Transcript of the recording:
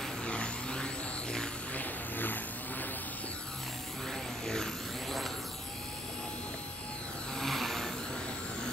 (no speech)